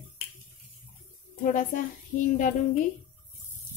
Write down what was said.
थोड़ा सा हींग डालूंगी।